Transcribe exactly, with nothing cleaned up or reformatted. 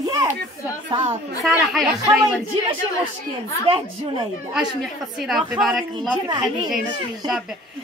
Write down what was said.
ياك صافي. صراحة يا واخا تجي ماشي مشكل، سباهت جنيدة. اش يحفظ سيدي ربي، بارك الله فيك خديجة، اش من جابر.